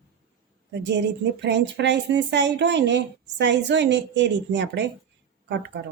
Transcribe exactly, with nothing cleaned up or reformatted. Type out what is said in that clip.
તો જે રીતની ફ્રેન્ચ ફ્રાઈસની સાઈઝ હોય ને સાઇઝ હોય ને એ રીતની આપણે કટ કરવા.